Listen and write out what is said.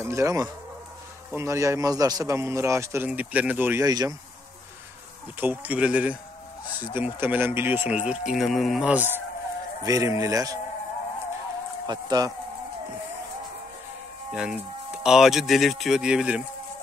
Ama onlar yaymazlarsa ben bunları ağaçların diplerine doğru yayacağım. Bu tavuk gübreleri siz de muhtemelen biliyorsunuzdur. İnanılmaz verimliler. Hatta yani ağacı delirtiyor diyebilirim.